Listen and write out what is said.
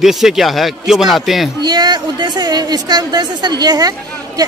उद्देश्य क्या है, क्यों बनाते हैं? ये उद्देश्य, इसका उद्देश्य सर ये है कि